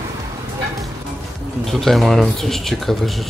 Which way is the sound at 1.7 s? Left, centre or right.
Centre.